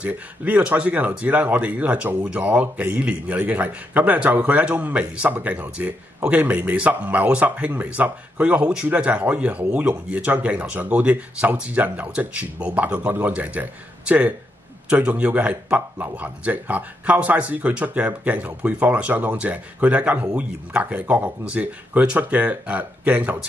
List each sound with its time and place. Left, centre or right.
0.0 s speech: centre